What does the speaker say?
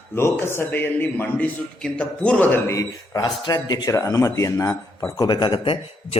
ಲೋಕಸಭೆಯಲ್ಲಿ ಮಂಡಿಸೋದಕ್ಕಿಂತ ಪೂರ್ವದಲ್ಲಿ ರಾಷ್ಟ್ರಾಧ್ಯಕ್ಷರ ಅನುಮತಿಯನ್ನ ಪಡ್ಕೋಬೇಕಾಗತ್ತೆ.